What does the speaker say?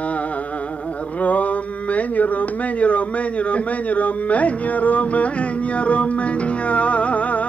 Romenia, Romenia, Romenia, Romenia, Romenia, Romenia, Romenia.